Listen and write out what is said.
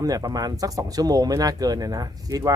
เนี่ยประมาณสัก 2 ชั่วโมงไม่น่าเกินเนี่ยนะคิดว่า